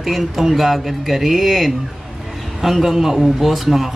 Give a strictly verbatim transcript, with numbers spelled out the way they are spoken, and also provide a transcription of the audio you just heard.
Natin itong gagadgarin hanggang maubos, mga.